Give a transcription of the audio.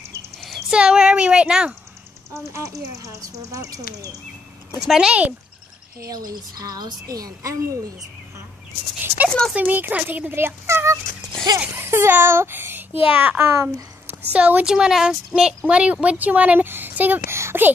So where are we right now? At your house. We're about to leave. What's my name? Haley's house and Emily's house. It's mostly me because I'm taking the video. So, yeah, so would you want to make, what do you want to take a, okay.